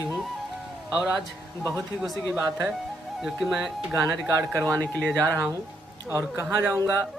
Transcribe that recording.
हूँ और आज बहुत ही खुशी की बात है जो कि मैं गाना रिकॉर्ड करवाने के लिए जा रहा हूँ। और कहाँ जाऊँगा?